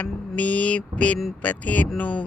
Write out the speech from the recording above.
นี้เป็นประเทศโน